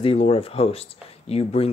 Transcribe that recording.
The Lord of hosts. You bring